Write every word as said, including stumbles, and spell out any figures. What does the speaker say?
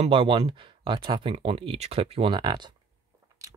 One by one, uh, tapping on each clip you wanna add.